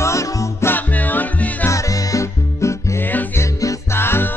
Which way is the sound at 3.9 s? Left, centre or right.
Left.